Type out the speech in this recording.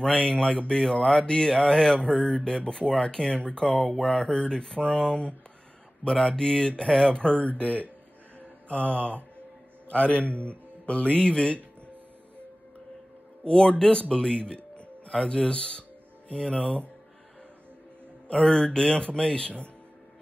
Rang like a bell. I have heard that before. I can't recall where I heard it from, but I did have heard that. I didn't believe it or disbelieve it. I just, you know, heard the information.